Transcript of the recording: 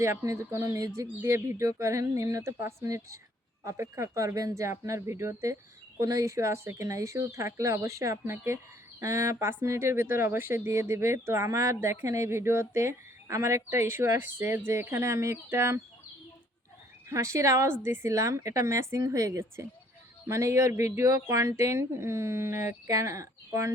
আপনি যদি কোনো মিউজিক দিয়ে ভিডিও করেন, নিম্নত 5 মিনিট অপেক্ষা করবেন যে আপনার ভিডিওতে কোনো ইস্যু আছে কিনা। ইস্যু থাকলে অবশ্যই আপনাকে 5 মিনিটের ভিতরে অবশ্যই দিয়ে দিবে। তো আমার দেখেন, এই ভিডিওতে আমার একটা ইস্যু আসছে যে এখানে আমি একটা হাসির আওয়াজ দিছিলাম, এটা ম্যাচিং হয়ে গেছে। মানে your video content.